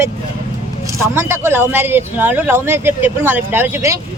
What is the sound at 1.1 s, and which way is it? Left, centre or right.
Speech, centre.